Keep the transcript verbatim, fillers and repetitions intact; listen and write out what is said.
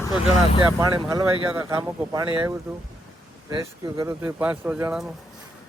પાંચસો જણા ત્યાં પાણીમાં હલવાઈ ગયા હતા. ઠામુકું પાણી આવ્યું હતું, રેસ્ક્યુ કર્યું હતું પાંચસો જણાનું.